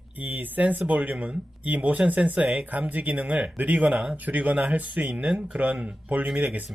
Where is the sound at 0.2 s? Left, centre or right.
Right.